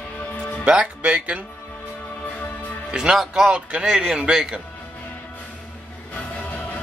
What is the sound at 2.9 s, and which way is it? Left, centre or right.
Speech, centre.